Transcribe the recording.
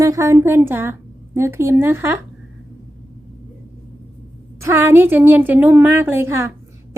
นะคะเพื่อนๆจ๋าเนื้อครีมนะคะ ทานี่จะเนียนจะนุ่มมากเลยค่ะ